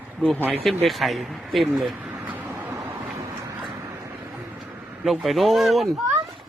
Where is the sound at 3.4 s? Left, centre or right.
Right.